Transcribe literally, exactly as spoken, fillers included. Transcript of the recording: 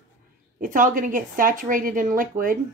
It's all gonna get saturated in liquid.